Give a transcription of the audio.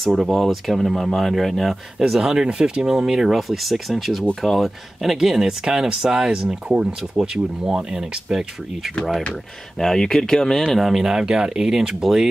Sort of all that's coming to my mind right now. This is 150 millimeter, roughly 6 inches we'll call it. And again, it's kind of size in accordance with what you would want and expect for each driver. Now you could come in and, I mean, I've got 8-inch blades.